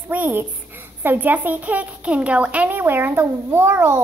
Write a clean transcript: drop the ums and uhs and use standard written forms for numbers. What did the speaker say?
Sweets, so Jessicake can go anywhere in the world.